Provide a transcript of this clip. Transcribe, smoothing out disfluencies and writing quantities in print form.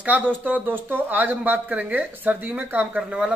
नमस्कार दोस्तों आज हम बात करेंगे सर्दी में काम करने वाला।